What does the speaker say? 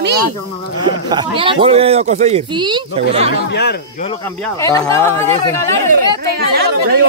¿Vos lo habías ido a conseguir? Sí. Seguramente. Cambiar, yo lo cambiaba. Ajá, aquí.